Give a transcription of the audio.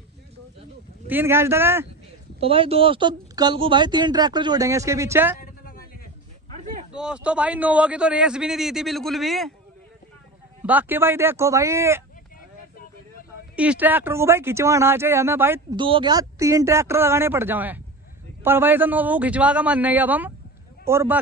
तीन खींच देगा। तो भाई दोस्तों कल को भाई 3 ट्रैक्टर जोड़ेंगे इसके पीछे। दोस्तों भाई नोवो की तो रेस भी नहीं दी थी बिल्कुल भी। बाकी भाई देखो भाई इस ट्रैक्टर को भाई खिंचवाना चाहिए हमें भाई, 2 क्या 3 ट्रैक्टर लगाने पड़ जाए, पर भाई तो नोवो को खिंचवा का मानने अब हम। और।